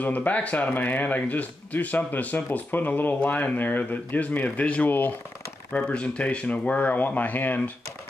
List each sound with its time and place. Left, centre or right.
0.0 s speech: centre
5.7 s speech: centre